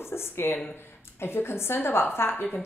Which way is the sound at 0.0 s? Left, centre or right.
Left.